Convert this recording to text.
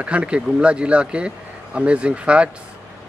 झारखंड के गुमला जिला के अमेजिंग फैक्ट्स।